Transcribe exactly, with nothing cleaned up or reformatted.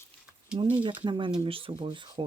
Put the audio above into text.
Вони, як на мене, між собою схожі.